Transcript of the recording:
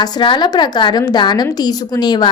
శాస్త్రాల ప్రకారం దానం తీసుకునే.